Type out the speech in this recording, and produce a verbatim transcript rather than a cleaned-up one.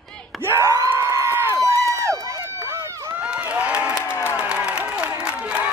Yeah!